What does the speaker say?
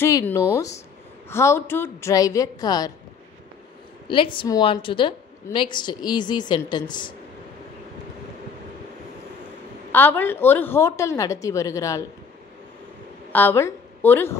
She knows how to drive a car. Let's move on to the next easy sentence. அவள் ஒரு hotel நடத்தி வருகிறாள். அவள் ஒரு